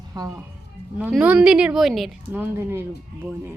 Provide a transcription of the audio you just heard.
হ্যাঁ। নন্দিনীর বোনের। নন্দিনীর বোনের।